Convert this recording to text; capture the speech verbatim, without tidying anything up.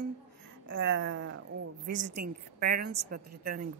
Uh, or visiting parents but returning.